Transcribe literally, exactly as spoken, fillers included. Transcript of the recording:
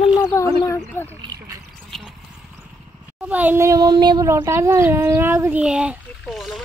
भाई मेरी मम्मी परोठा लग रही है।